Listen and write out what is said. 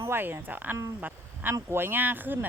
ไว้นะเจ้า อั้นกั๋วหญ้าขึ้นนะ